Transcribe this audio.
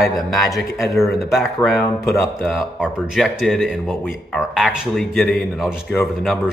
The magic editor in the background put up our projected and what we are actually getting, and I'll just go over the numbers.